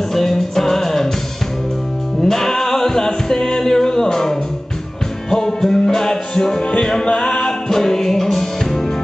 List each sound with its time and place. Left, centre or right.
0.1 s music: centre
2.2 s music: centre
6.6 s music: left